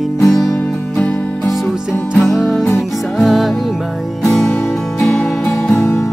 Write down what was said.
สู่เส้นทางสายใหม่